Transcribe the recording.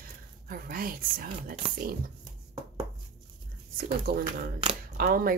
All right, so let's see. See what's going on. All my